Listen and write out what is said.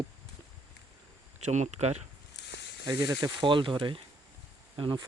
চমৎকার। আর যেটাতে ফল ধরে, এখনো।